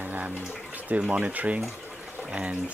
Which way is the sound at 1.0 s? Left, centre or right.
Right.